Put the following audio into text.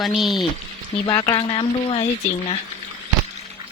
นี่มีบาร์กลางน้ำด้วยที่จริงนะ